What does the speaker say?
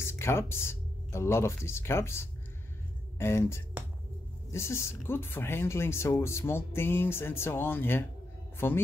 Cups, a lot of these cups, and this is good for handling so small things and so on. Yeah, for me.